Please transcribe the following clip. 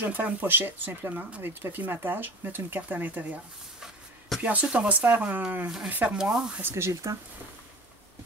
Je vais me faire une pochette, tout simplement, avec du papier mattage, mettre une carte à l'intérieur. Puis ensuite, on va se faire un fermoir. Est-ce que j'ai le temps?